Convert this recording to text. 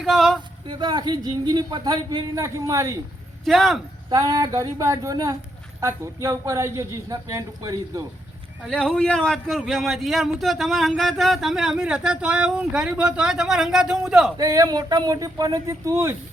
કહો. તે તો આખી જિંદગીની પથારી ફેરી નાખી મારી. કેમ? તારા ગરીબા જો ને, આ ધોતિયા ઉપર આવી ગયો, જીન્સના પેન્ટ ઉપર ઈ તો. એટલે હું યાર વાત કરું ભેમાજી, યાર હું તો તમારા હંગાત, તમે અમીર હતા તોય હું ગરીબ હતો તોય તમારા હંગાત હું તો. તે એ મોટા મોટી પનોતી તું જ.